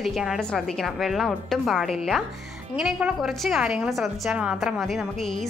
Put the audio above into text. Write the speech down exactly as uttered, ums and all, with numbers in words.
ഇരിക്കാനായിട്ട് ശ്രദ്ധിക്കണം. വെള്ളം ഒട്ടും പാടില്ല. ഇങ്ങനെയൊക്കെയുള്ള കുറച്ച് കാര്യങ്ങൾ ശ്രദ്ധിച്ചാൽ മാത്രം മതി, നമുക്ക് ഈസി.